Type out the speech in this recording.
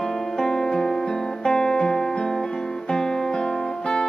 (no speech)